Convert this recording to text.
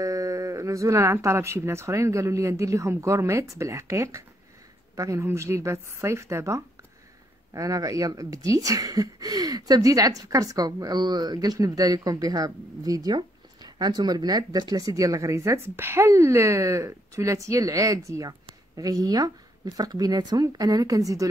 نزولا عن طلب شي بنات اخرين قالوا لي ندير لهم gourmette بالعقيق، باغينهم جليلبات الصيف. دابا أنا يلا بديت تبديت عاد فكرتكم، قلت نبدا لكم بها فيديو. هانتوما البنات درت ثلاثة ديال الغريزات بحال الثلاثية العادية، غير هي الفرق بيناتهم اننا كنزيدوا.